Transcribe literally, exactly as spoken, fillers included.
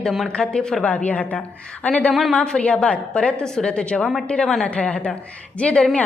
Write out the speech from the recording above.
દમણ ખાતે ફરવા આવ્યા હતા અને દમણમાં ફર્યા બાદ પરત સુરત જવા માટે રવાના થયા હતા, જે દરમિયાન.